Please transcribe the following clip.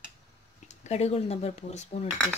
கடுகு உளுந்தம்பருப்பு ஒரு ஸ்பூன் எடுத்து.